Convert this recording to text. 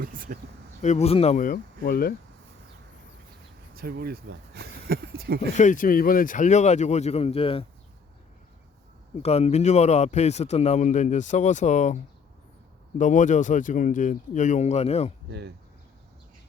이게 무슨 나무예요? 원래? 잘 모르겠습니다. 지금 이번에 잘려가지고 지금 이제 그러니까 민주마루 앞에 있었던 나무인데 이제 썩어서 넘어져서 지금 이제 여기 온 거 아니에요? 예.